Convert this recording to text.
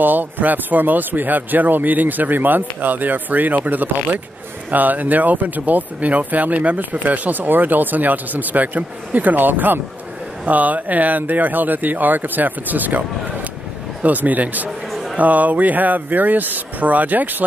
All, perhaps foremost, we have general meetings every month. They are free and open to the public. And they're open to both, family members, professionals, or adults on the autism spectrum. You can all come. And they are held at the ARC of San Francisco, those meetings. We have various projects.